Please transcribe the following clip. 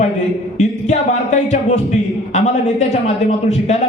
पाहिजे. इतक्या बारकाईच्या गोष्टी आम्हाला नेत्याच्या माध्यमातून शिकायला.